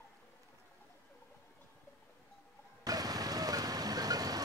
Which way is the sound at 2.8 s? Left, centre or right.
Right.